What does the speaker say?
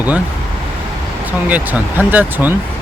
청계천, 판자촌.